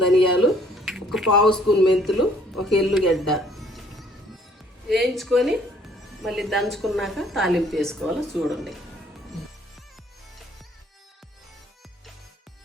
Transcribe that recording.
ధనియాలు, ఒక పావు స్పూన్ మెంతులు, ఒక ఎల్లుగడ్డ వేయించుకొని మళ్ళీ దంచుకున్నాక తాలింపు వేసుకోవాలి. చూడండి.